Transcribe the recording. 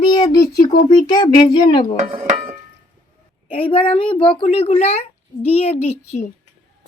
দিয়ে দিচ্ছি, কপিটা ভেজে নেব। এইবার আমি বকলিগুলা দিয়ে দিচ্ছি।